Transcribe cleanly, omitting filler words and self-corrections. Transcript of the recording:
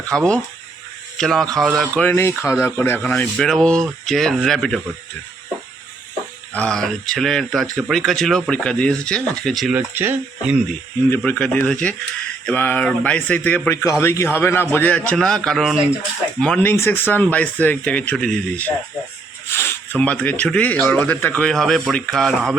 খাবো। চলো, আমার খাওয়া দাওয়া করে নিই। খাওয়া দাওয়া করে এখন আমি বেরোবো যে র্যাপিডো করতে। আর ছেলের তো আজকে পরীক্ষা ছিল, পরীক্ষা দিয়ে এসেছে। আজকে ছিল হচ্ছে হিন্দি, হিন্দি পরীক্ষা দিয়ে এসেছে। এবার 22 তারিখ থেকে পরীক্ষা হবে কি হবে না বোঝা যাচ্ছে না, কারণ মর্নিং সেকশন 22 তারিখ থেকে ছুটি দিয়ে দিয়েছে, সোমবার থেকে ছুটি। এবার ওদেরটা কই হবে পরীক্ষা না হবে।